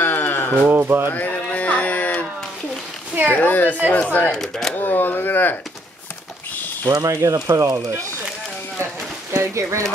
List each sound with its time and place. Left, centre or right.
0.0 s sheep: left
0.7 s speech: right
1.1 s music: left
3.3 s speech: left
4.3 s speech: centre
4.7 s speech: left
6.9 s speech: right
9.3 s speech: right